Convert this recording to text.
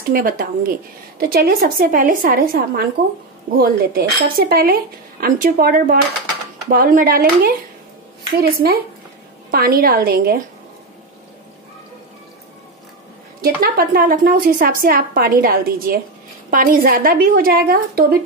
में बताऊंगी। तो चलिए सबसे पहले सारे सामान को घोल देते हैं। सबसे पहले अमचूर पाउडर बाउल में डालेंगे, फिर इसमें पानी डाल देंगे। जितना पतला रखना उस हिसाब से आप पानी डाल दीजिए। पानी ज्यादा भी हो जाएगा तो भी।